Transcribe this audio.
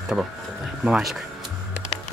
Tá bom. Uma mágica.